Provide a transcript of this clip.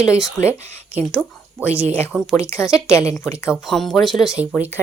স্কুলে, কিন্তু ওই যে এখন পরীক্ষা আছে ট্যালেন্ট পরীক্ষা, ফর্ম ভরেছিল সেই পরীক্ষা।